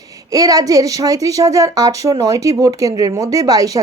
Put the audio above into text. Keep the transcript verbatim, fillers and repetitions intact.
এ রাজ্যের সাঁইত্রিশ হাজার আটশো নয়টি ভোট কেন্দ্রের মধ্যে বাইশ।